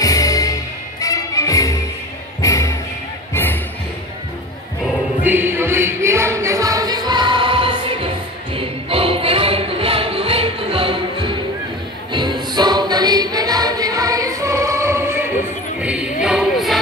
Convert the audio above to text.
Ouviram de piranhas margens plácidas, de um povo heróico brado em tumulto, do sol da liberdade raios fúlgidos, brilham.